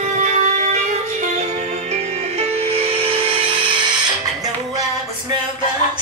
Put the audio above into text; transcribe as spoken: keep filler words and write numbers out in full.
I know I was nervous.